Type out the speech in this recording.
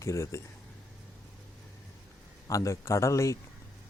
இருக்கிறது. அந்த கடலை.